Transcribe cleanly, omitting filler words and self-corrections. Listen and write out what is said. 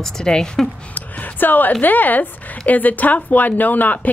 Today. So this is a tough one, no knot.